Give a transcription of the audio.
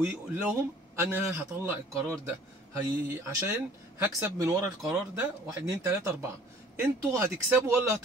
ويقول لهم أنا هطلع القرار ده عشان هكسب من ورا القرار ده 1 2 3 4، انتوا هتكسبوا ولا؟